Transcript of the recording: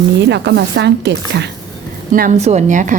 นี้เราก็มาสร้างเกล็ดค่ะ นำส่วนนี้ค่ะ